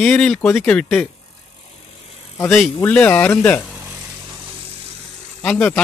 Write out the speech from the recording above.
நீரில் கொதிக்கவிட்டு அதை உள்ளே அருந்த அந்த.